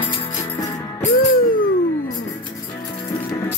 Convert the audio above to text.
Woo!